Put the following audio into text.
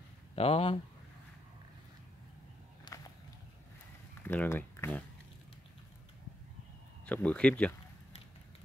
Đó. Đây mọi người nè. Sóc bự khiếp chưa?